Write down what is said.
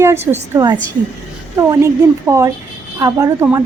আর সুস্থ আছি। তো অনেক দিন পর আবারও তোমাদের।